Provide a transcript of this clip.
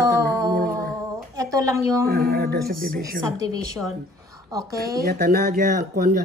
So, ito lang yung The subdivision. Subdivision. Okay. Ya tana dya, kuan dya.